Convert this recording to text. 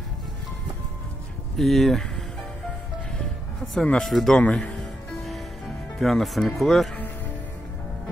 І це наш відомий піанофунікулер.